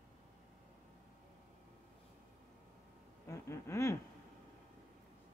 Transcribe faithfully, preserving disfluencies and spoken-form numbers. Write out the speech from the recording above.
Mm-mm-mm.